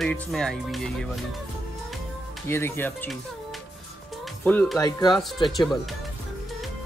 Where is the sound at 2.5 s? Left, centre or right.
Centre.